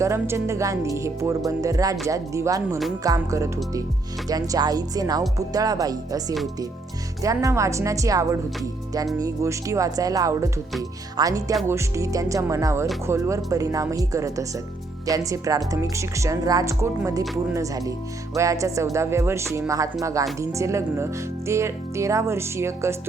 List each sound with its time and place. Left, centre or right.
0.0 s speech: centre